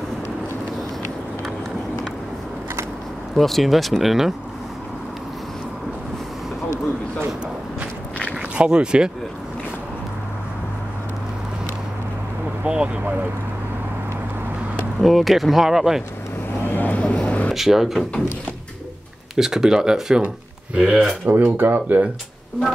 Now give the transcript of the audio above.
Worth the investment, you know? The whole roof is solar power. Whole roof, yeah? Yeah. All the bars in the way though. We'll get it from higher up, eh? Actually open. This could be like that film. Yeah. And we all go up there.